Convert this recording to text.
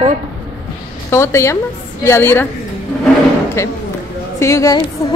¿Cómo te llamas? Yadira. Okay. See you guys.